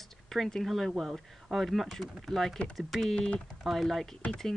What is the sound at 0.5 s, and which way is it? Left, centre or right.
Speech, centre.